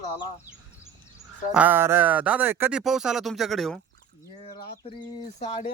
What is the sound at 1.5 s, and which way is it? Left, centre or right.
Speech, centre.